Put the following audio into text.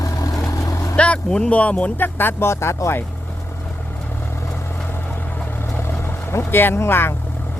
จักหมุนบ่หมุนจักตัดบ่ตัดอ้อย มันแกนข้างล่าง